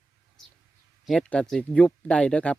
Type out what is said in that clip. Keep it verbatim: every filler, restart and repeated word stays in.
เห็ดก็สิยุบได้เด้อครับ